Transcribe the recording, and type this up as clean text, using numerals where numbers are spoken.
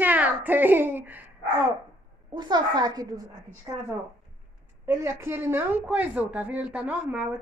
Tem. Ó, o sofá aqui de casa, ó. Ele aqui, ele não coisou, tá vendo? Ele tá normal.